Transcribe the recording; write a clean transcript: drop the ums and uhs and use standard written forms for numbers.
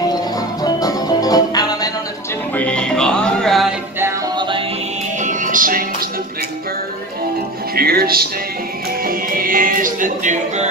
Allemande left and weave, all right down the lane, sings the bluebird. Here to stay is the new bird.